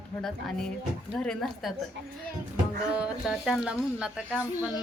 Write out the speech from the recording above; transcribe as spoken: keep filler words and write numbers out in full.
आठवड्यात आणि घरी नसतात. मग आता त्यांना म्हणलं आता काम पण.